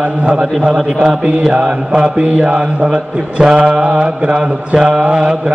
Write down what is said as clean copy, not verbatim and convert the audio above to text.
भवति भवति पापीयान् पापीयान् भवत्युच्चाग्रानुच्चाग्रान्।